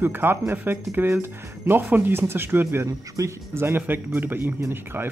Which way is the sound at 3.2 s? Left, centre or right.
Right.